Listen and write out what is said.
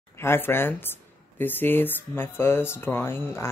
Hi friends, this is my first drawing.